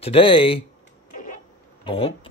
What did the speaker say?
Today, boom,